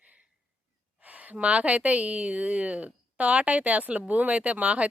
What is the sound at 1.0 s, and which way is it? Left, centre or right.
A woman's voice, right.